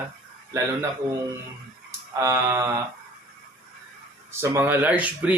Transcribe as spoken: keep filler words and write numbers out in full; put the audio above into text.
Lalo na kung ah, sa mga large breed.